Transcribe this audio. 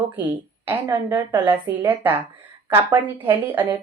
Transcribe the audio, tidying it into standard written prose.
Rocky and under તલાશી લેતા કાપડની થેલી અને